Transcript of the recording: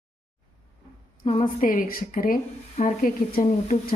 ನಮಸ್ತೆ ವೀಕ್ಷಕರೇ, RK kitchen YouTube.